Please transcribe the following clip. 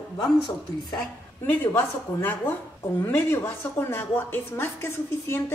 Vamos a utilizar medio vaso con agua. Con medio vaso con agua es más que suficiente.